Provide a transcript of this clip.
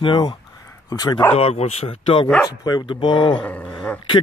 Snow. Looks like the dog wants to play with the ball. Kick.